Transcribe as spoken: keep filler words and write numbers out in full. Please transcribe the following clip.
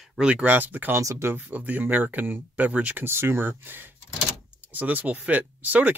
Really grasp the concept of, of the American beverage consumer. So this will fit soda